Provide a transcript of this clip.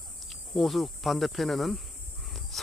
호수 반대편에는.